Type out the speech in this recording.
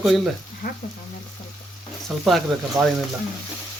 ಇಲ್ಲ. ಹಾಕ್ಬೇಕು ಆಮೇಲೆ ಸ್ವಲ್ಪ. ಸ್ವಲ್ಪ ಹಾಕ್ಬೇಕಾ? ಭಾಳ ಏನಿಲ್ಲ.